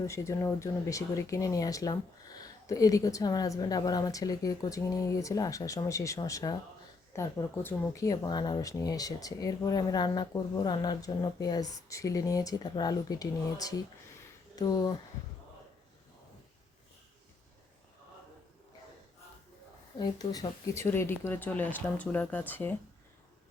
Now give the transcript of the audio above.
সেজন্য ওর জন্য বেশি করে কিনে নিয়ে আসলাম। তো এদিকে হচ্ছে আমার হাজব্যান্ড আবার আমার ছেলেকে কোচিংয়ে নিয়ে গিয়েছিলো, আসার সময় সে শসা, তারপর কচুমুখী এবং আনারস নিয়ে এসেছে। এরপরে আমি রান্না করব। রান্নার জন্য পেঁয়াজ ছিলে নিয়েছি, তারপর আলু কেটে নিয়েছি। তো এই তো সব কিছু রেডি করে চলে আসলাম চুলার কাছে।